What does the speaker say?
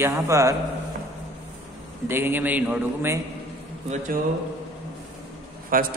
यहाँ पर देखेंगे मेरी नोटबुक में तो बच्चों फर्स्ट।